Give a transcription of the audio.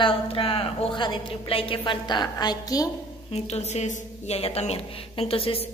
La otra hoja de triplay que falta aquí, entonces, y allá también. Entonces